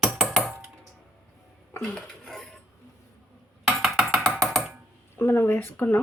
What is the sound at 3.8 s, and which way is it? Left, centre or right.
Music, centre.